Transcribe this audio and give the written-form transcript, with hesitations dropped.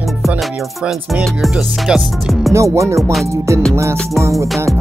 In front of your friends, man, you're disgusting. No wonder why you didn't last long with that.